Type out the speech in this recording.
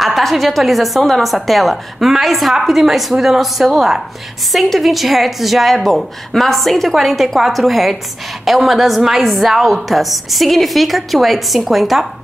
A taxa de atualização da nossa tela mais rápida e mais fluida do nosso celular. 120 Hz já é bom, mas 144 Hz é uma das mais altas. Significa que o Edge 50